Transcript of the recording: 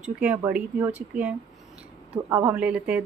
चुके हैं, बड़ी भी हो चुकी हैं। तो अब हम ले लेते हैं।